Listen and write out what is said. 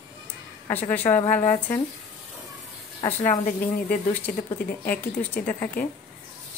আশা করি সবাই ভালো আছেন। আসলে আমাদের গৃহিণীদের দুশ্চিন্তা প্রতিদিন একই দুশ্চিন্তা থাকে।